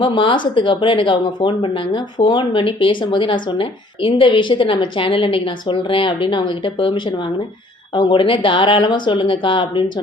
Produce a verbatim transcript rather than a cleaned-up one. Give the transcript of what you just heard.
ரொம்ப மாதத்துக்கு அப்புறம் எனக்கு அவங்க ஃபோன் பண்ணாங்க. ஃபோன் பண்ணி பேசும்போதே நான் சொன்னேன், இந்த விஷயத்தை நம்ம சேனலில் இன்றைக்கி நான் சொல்கிறேன் அப்படின்னு அவங்கக்கிட்ட பெர்மிஷன் வாங்கினேன். அவங்க உடனே தாராளமாக சொல்லுங்கக்கா அப்படின்னு சொன்னாங்க.